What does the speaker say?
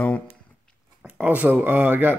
Also, I got